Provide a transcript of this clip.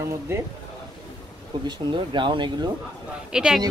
মধ্যে খুবই সুন্দর গ্রাউন্ড এগুলো। এটা।